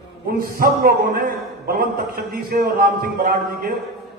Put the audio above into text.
उन सब लोगों ने बलवंत तक्षक जी से और राम सिंह बराड़ जी के।